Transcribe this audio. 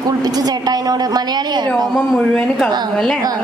കുളിപ്പിച്ച ചേട്ടായിനോട്, മലയാളി രോമം മുഴുവൻ കളഞ്ഞു അല്ലേ?